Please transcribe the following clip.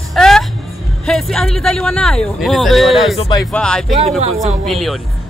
Eh, hey, si alizaliwa nayo. Nilizaliwa nayo, so by far I think nimeconsume billions.